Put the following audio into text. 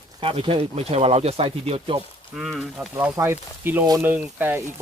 ครับ ไม่ใช่ว่าเราจะใส่ทีเดียวจบ อืม เราใส่กิโลหนึ่งแต่อีก